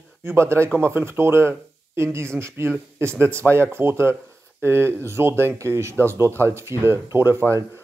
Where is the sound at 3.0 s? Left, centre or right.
Right.